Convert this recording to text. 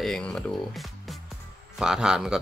เองมาดู ฝาถ่านมันก่อน